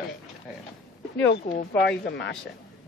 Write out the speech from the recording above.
6股包一个麻绳。